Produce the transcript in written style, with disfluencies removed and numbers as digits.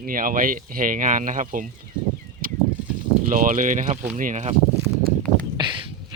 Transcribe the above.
เนี่ยเอาไว้แห่งานนะครับผม รอเลยนะครับผมนี่นะครับ